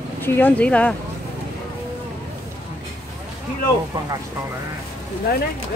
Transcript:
Chỉ yon gì là? Kilo.